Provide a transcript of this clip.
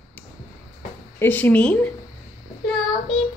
Is she mean? No.